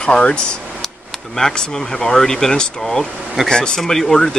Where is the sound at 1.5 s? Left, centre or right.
Centre.